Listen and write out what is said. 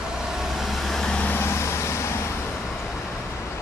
(no speech)